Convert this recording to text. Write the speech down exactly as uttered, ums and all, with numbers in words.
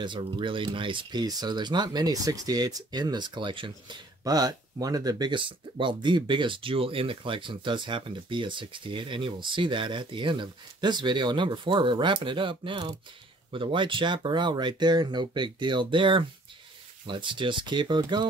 Is a really nice piece. So there's not many sixty-eights in this collection, but one of the biggest, well, the biggest jewel in the collection does happen to be a sixty-eight, and you will see that at the end of this video. Number four, we're wrapping it up now with a white chaparral right there. No big deal there. Let's just keep it going.